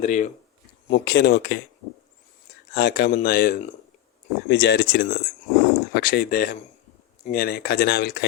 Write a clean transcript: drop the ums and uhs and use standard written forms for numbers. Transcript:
മന്ത്രിയോ മുഖ്യനോ ഒക്കെ ആക്കാമെന്നായിരുന്നു വിചാരിച്ചിരുന്നത്. പക്ഷേ ഇദ്ദേഹം ഇങ്ങനെ ഖജനാവിൽ കൈ.